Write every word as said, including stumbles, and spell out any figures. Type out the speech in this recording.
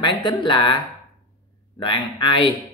Bán kính là đoạn A.